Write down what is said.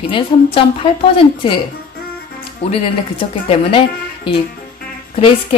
3.8% 오르는데 그쳤기 때문에 이 그레이스케일.